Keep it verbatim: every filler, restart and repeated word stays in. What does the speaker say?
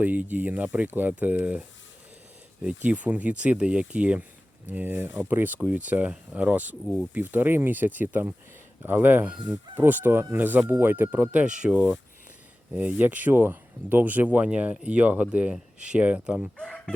Дії, наприклад, е, ті фунгіциди, які е, оприскуються раз у півтори місяці, там, але просто не забувайте про те, що е, якщо до вживання ягоди ще там.